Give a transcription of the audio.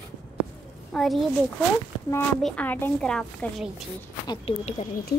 और ये देखो, मैं अभी art and craft कर रही थी, एक्टिविटी कर रही थी।